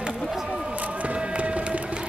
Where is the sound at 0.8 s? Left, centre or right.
Right.